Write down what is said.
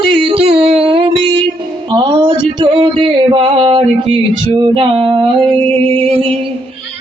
তুমি, আজ তো দেবার কিছু নাই।